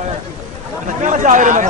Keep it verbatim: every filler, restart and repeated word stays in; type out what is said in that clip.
എന്തിനാണ് ചാകരം?